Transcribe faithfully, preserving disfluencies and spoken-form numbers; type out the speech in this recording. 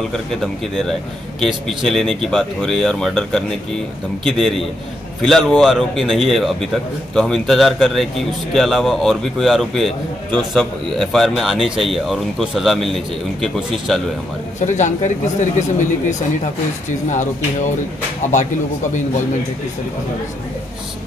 करके धमकी दे रहा है, केस पीछे लेने की बात हो रही है और मर्डर करने की धमकी दे रही है। फिलहाल वो आरोपी नहीं है अभी तक, तो हम इंतज़ार कर रहे हैं कि उसके अलावा और भी कोई आरोपी है जो सब F I R में आने चाहिए और उनको सज़ा मिलनी चाहिए। उनकी कोशिश चालू है हमारी। सर, ये जानकारी किस तरीके से मिली कि सनी ठाकुर इस चीज़ में आरोपी है और बाकी लोगों का भी इन्वॉल्वमेंट है, किस तरीके से?